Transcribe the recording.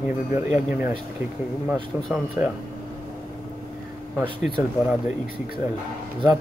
Nie wybiorę, jak nie miałeś takiej, masz tą samą co ja. Masz Schnitzel Paradę XXL. Za